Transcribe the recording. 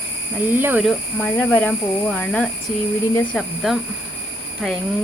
നല്ല ഒരു മഴ വരാൻ പോവുകയാണ്. ചീവീടിന്റെ ശബ്ദം ഭയങ്കര.